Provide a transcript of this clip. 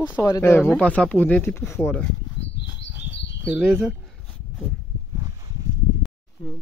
Por fora dela, né? É, vou passar por dentro e por fora. Beleza?